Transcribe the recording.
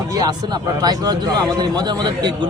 গিয়ে আসেন আপনারা ট্রাই করার জন্য আমাদের এই মজার মজার কেকগুলো।